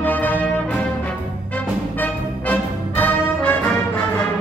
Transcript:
(no speech)